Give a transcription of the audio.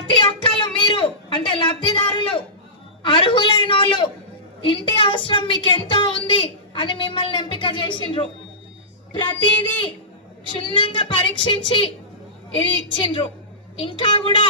ప్రతి ఒక్కరు మీరు అంటే లబ్ధిదారులు, అర్హులైన వాళ్ళు, ఇంటి అవసరం మీకు ఎంతో ఉంది అని మిమ్మల్ని ఎంపిక చేసిండ్రు. ప్రతిదీ క్షుణ్ణంగా పరీక్షించి ఇది ఇచ్చిండ్రు. ఇంకా కూడా.